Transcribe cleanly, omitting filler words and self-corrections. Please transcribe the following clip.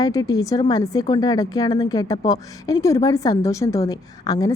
ആയിട്ട് ടീച്ചർ മനസ്സിൽ കൊണ്ട് നടക്കുകയാണെന്നും കേട്ടപ്പോൾ എനിക്ക് ഒരുപാട് സന്തോഷം തോന്നി. അങ്ങനെ.